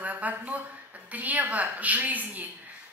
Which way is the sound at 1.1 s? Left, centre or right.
Right.